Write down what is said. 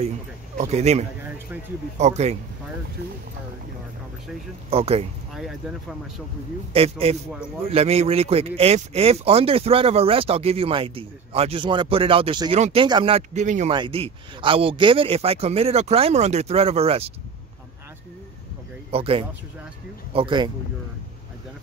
Okay, dime. Like I explained to you before, prior to our conversation, I identified myself with you. I told you who I was. Let me really quick. If under threat of arrest, I'll give you my ID. I just want to put it out there so you don't think I'm not giving you my ID. I will give it if I committed a crime or under threat of arrest. I'm asking you, okay. The officers ask you, for your identification.